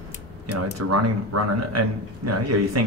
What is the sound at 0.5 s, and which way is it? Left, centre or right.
A man's voice, right.